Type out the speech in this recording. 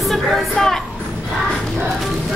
Simple as that.